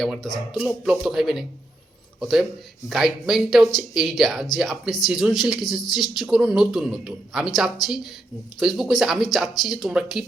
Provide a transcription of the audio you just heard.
মারতেছেন, তো লোক ব্লক তো খাইবে না। অতএব গাইডলাইনটা হচ্ছে এইটা যে আপনি সৃজনশীল কিছু সৃষ্টি করুন নতুন নতুন। আমি চাচ্ছি, ফেসবুক কইছে আমি চাচ্ছি যে তোমরা কি।